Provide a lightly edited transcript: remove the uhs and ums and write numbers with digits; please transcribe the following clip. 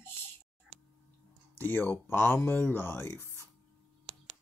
The Obama Life.